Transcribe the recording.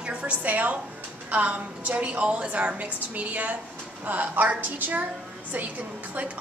Here for sale. Jody Ohl is our mixed media art teacher, so you can click